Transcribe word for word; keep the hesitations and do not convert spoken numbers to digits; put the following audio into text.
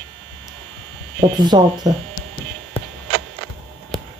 otuz altı.